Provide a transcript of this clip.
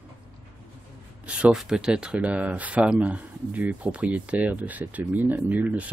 Sauf peut-être la femme du propriétaire de cette mine, nul ne se